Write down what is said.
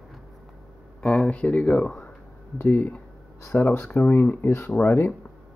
And here you go, the setup screen is ready.